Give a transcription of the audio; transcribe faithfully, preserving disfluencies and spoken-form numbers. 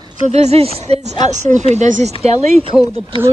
So there's this, there's at Sainsbury, there's this deli called the Blue.